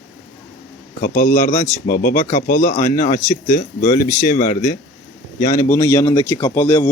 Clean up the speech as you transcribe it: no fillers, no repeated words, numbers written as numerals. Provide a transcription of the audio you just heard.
Kapalılardan çıkma. Baba kapalı, anne açıktı. Böyle bir şey verdi. Yani bunun yanındaki kapalıya.